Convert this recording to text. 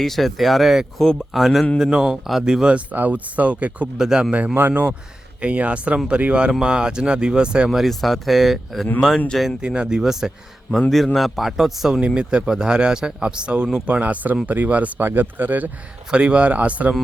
છે ત્યારે ખૂબ આનંદનો આ દિવસ, આ ઉત્સવ કે ખૂબ બધા મહેમાનો અહીંયા આશ્રમ પરિવારમાં આજના દિવસે અમારી સાથે હનુમાન જયંતિના દિવસે મંદિરના પાટોત્સવ નિમિત્તે પધાર્યા છે. આપ સૌનું પણ આશ્રમ પરિવાર સ્વાગત કરે છે. ફરીવાર આશ્રમ.